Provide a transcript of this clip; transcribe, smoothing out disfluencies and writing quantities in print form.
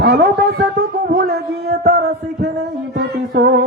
ভালোবাসাটুকু ভুলে গিয়ে তারা শিখে নেই প্রতিশোধ।